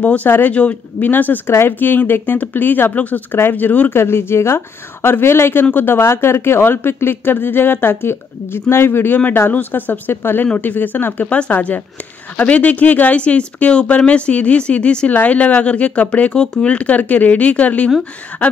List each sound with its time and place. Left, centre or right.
0.0 s speech: left
3.9 s speech: left
11.2 s speech: left